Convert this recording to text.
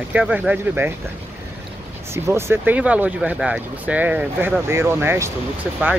Que a verdade liberta. Se você tem valor de verdade, você é verdadeiro, honesto no que você faz.